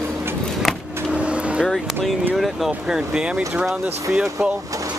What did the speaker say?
Very clean unit, no apparent damage around this vehicle.